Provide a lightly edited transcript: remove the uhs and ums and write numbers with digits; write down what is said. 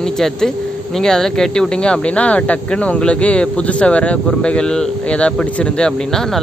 சேர்த்து நீங்கள் அதில் கட்டி விட்டீங்க அப்படின்னா டக்குன்னு உங்களுக்கு புதுசாக வர குரும்பைகள் ஏதாவது பிடிச்சிருந்து அப்படின்னா.